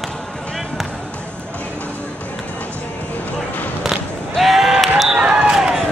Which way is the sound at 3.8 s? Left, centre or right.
Centre.